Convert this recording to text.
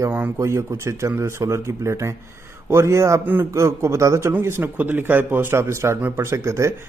आवाम को ये कुछ चंद सोलर की प्लेटें। और ये आपको बताता चलूँ कि इसने खुद लिखा है पोस्ट, आप स्टार्ट में पढ़ सकते थे।